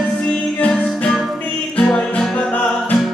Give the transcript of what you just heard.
Sigues conmigo, ay mamá.